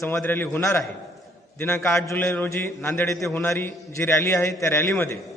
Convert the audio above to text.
संवाद रॅली होणार आहे. दिनांक 8 जुलै रोजी नांदेड येथे होणारी जी रॅली आहे, त्या रॅलीमध्ये.